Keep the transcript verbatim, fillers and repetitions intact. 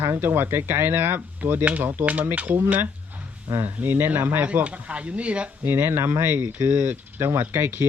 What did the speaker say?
ทางจังหวัดไกลๆนะครับ ตัวเดียวสองตัวมันไม่คุ้มนะ อ่า นี่แนะนำให้พวก ขายอยู่นี่แหละ นี่แนะนำให้คือจังหวัดใกล้เคียง